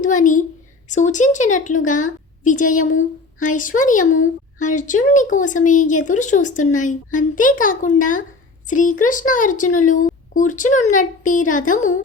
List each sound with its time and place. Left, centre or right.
0.0 s a woman's voice: left